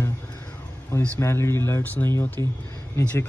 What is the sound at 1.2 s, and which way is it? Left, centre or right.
Speech, left.